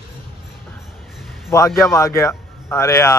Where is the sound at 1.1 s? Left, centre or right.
Centre.